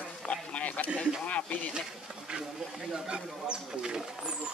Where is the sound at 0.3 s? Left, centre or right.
Left.